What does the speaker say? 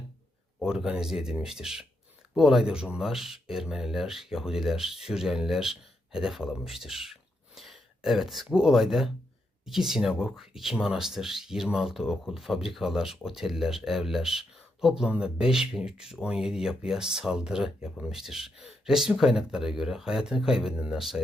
Organize edilmiştir. Bu olayda Rumlar, Ermeniler, Yahudiler, Süryaniler hedef alınmıştır. Evet, bu olayda iki sinagog, iki manastır, 26 okul, fabrikalar, oteller, evler, toplamda 5317 yapıya saldırı yapılmıştır. Resmi kaynaklara göre hayatını kaybedenler sayısı